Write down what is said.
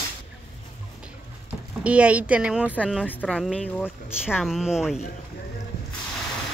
Y ahí tenemos a nuestro amigo Chamoy.